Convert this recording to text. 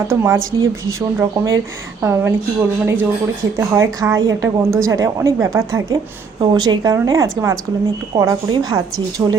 তো মাছ নিয়ে ভীষণ রকমের মানে কি বলবো, মানে জোর করে খেতে হয়, খাই, একটা গন্ধ ছাড়ে, অনেক ব্যাপার থাকে। তো সেই কারণে আজকে মাছগুলো আমি একটু কড়া করেই ভাজছি। ঝোলে।